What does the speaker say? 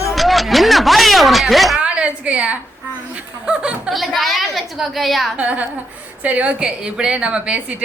என்ன வாயா உனக்கு? பிரான் வச்சுக்கோயா. இல்ல, கயான்னு வச்சுக்கோ, கயா. சரி, ஓகே, இப்படியே நம்ம பேசிட்டு.